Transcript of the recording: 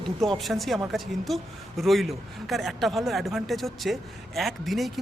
দুটো অপশানসই আমার কাছে কিন্তু রইল। কার একটা ভালো অ্যাডভান্টেজ হচ্ছে একদিনেই।